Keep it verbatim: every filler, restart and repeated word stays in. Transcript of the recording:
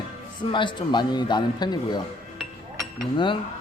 쓴맛이 좀 많이 나는 편이고요. 그러면은.